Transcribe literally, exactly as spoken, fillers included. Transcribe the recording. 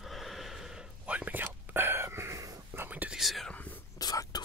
Olha, Miguel, hum, não há muito a dizer. De facto,